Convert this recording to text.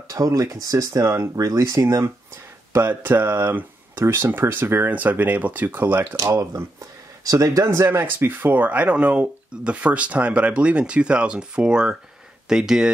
Totally consistent on releasing them, but through some perseverance, I've been able to collect all of them. So they've done Zamacs before. I don't know the first time, but I believe in 2004 they did